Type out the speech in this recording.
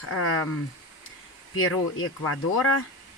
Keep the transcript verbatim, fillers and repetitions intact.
Эм, Перу, Эквадора.